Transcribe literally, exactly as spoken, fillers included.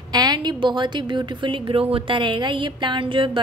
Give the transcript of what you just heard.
And ये बहुत ही beautifully grow होता रहेगा। ये प्लांट जो है।